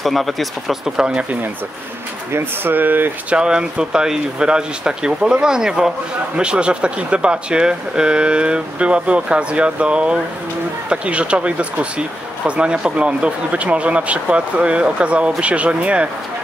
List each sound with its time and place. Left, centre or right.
0.0 s speech: centre
0.9 s speech: centre
2.3 s speech: right
3.3 s speech: centre